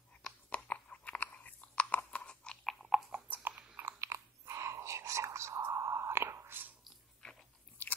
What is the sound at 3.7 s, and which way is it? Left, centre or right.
Chewing, right.